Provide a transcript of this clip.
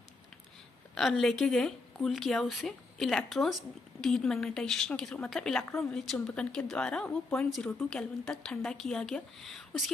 लेके गए, कूल किया उसे इलेक्ट्रॉन्स डीमैग्नेटाइजेशन के थ्रू, मतलब इलेक्ट्रॉन विचुंबकन के द्वारा वो 0.02 केल्विन तक ठंडा किया गया। उसके।